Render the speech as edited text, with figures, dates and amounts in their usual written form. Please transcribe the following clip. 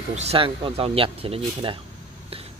Cùng sang con dao Nhật thì nó như thế nào.